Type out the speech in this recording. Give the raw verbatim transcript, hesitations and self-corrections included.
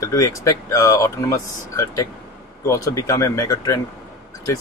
Do you expect uh, autonomous uh, tech to also become a mega trend, at least?